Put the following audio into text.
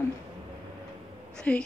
So you